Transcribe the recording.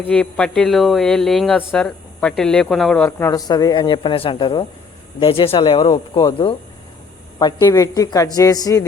పట్టీలు ఏం కాదు సార్, పట్టీలు లేకున్నా కూడా వర్క్ నడుస్తుంది అని చెప్పనేసి అంటారు. దయచేసి అలా ఎవరు ఒప్పుకోవద్దు. పట్టీ పెట్టి కట్ చేసి.